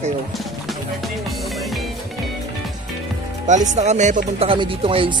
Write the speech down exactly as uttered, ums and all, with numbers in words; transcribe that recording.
Kayo. Palis na kami, papunta kami dito ngayon.